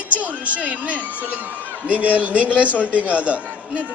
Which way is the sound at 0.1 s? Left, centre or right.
Right.